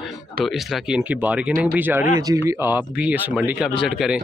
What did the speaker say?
तो इस तरह की इनकी बार्गेनिंग भी जारी है जी। आप भी इस मंडी का विज़िट करें।